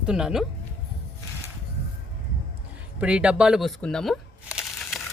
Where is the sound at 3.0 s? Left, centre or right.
Centre.